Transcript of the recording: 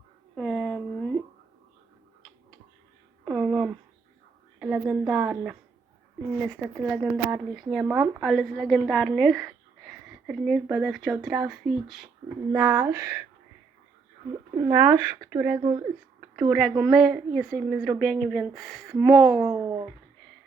O no, legendarne. Niestety legendarnych nie mam, ale z legendarnych będę chciał trafić nasz, którego my jesteśmy zrobieni, więc smok.